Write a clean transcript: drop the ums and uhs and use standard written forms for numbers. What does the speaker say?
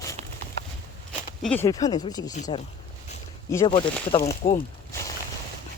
이게 제일 편해, 솔직히 진짜로. 잊어버려도 부담 없고.